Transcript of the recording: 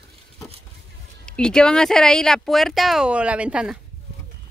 ¿Y qué van a hacer ahí, la puerta o la ventana?